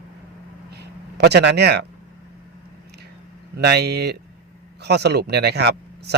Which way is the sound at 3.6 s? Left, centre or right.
Right.